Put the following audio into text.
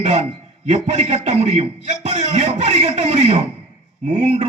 எப்படி கட்ட முடியும்? எப்படி கட்ட முடியும்? 3.